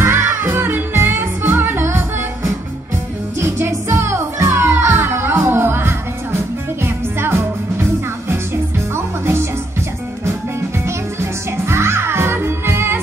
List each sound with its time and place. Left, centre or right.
0.0 s music: right
8.9 s music: right
11.5 s music: right